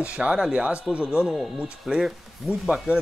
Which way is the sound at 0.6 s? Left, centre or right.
Right.